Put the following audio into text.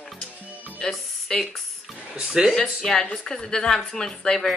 A 6. A 6? Just because it doesn't have too much flavor.